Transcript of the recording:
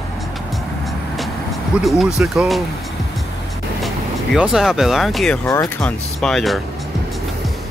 When the Uzi come. We also have a Lamborghini Huracan Spider.